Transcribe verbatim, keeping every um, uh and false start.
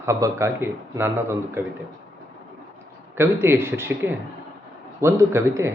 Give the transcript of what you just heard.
ಹಬ್ಬಕ್ಕಾಗಿ ನನ್ನದೊಂದು ಕವಿತೆ. ಕವಿತೆಯ ಶೀರ್ಷಿಕೆ ಒಂದು ಕವಿತೆ.